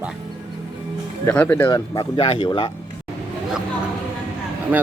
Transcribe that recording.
ไป เดี๋ยวค่อยไปเดินมาคุณย่าหิวละ แม่